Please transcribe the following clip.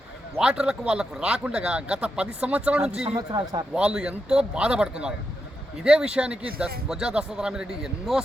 వాటర్లకు వాళ్లకు రాకుండా గత 10 సంవత్సరాల నుంచి వాళ్ళు ఎంతో బాధపడుతున్నారు. ఇదే విషయానికి బొజ్జా దశరథరామిరెడ్డి ఎన్నో